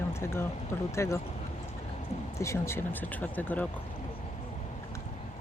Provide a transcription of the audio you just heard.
5 lutego 1704 roku.